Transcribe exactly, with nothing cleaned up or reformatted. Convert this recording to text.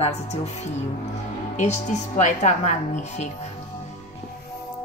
O teu fio. Este display está magnífico.